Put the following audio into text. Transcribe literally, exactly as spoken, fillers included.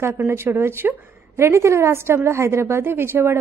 కాకుండా చూడవచ్చు. రెండు తెలుగు రాష్ట్రంలో హైదరాబాద్, విజయవాడ.